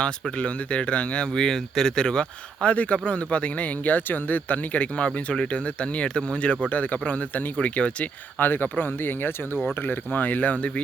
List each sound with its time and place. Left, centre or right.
0.0 s speech: left; by 1.9 s centre
2.0 s speech: centre
8.4 s speech: left